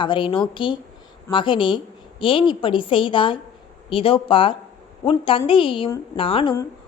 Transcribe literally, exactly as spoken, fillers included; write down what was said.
அவரை நோக்கி, மகனே, ஏன் இப்படி செய்தாய்? இதோ பார், உன் தந்தையையும் நானும்.